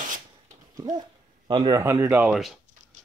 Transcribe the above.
Under $100.